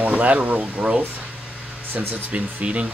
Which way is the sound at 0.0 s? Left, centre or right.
Right.